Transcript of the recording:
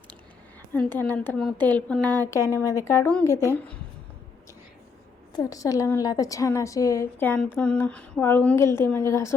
आणि त्यानंतर मग तेल पण कॅनेमध्ये काढून घेते. तर चला म्हणलं आता छान असे कॅन पण वाळून गेली ते, म्हणजे घासून.